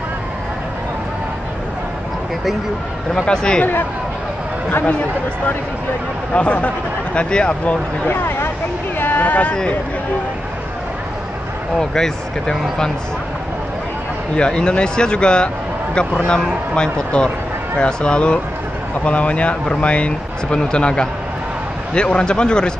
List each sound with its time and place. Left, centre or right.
3.3 s speech: centre
6.3 s speech: left
7.2 s speech: centre
8.1 s speech: left
9.0 s a sound: left
11.8 s speech: centre
14.3 s speech: centre